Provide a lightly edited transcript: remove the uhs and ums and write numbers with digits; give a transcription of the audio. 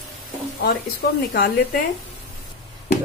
और इसको हम निकाल लेते हैं।